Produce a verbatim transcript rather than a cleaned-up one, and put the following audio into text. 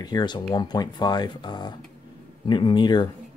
Here's a one point five uh, Newton meter.